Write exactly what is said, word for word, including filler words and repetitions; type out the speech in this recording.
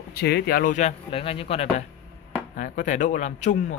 Chế thì alo cho em, lấy ngay những con này về. Đấy, có thể độ làm chung.